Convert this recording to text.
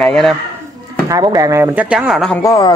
Này nha anh em. Hai bóng đèn này mình chắc chắn là nó không có.